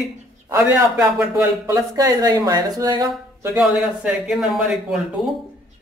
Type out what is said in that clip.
अब यहाँ पे आपका 12 प्लस का इधर ये माइनस हो जाएगा, तो क्या हो जाएगा second number equal to.